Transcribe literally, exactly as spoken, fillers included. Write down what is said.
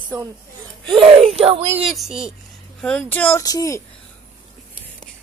很多一起，很多去。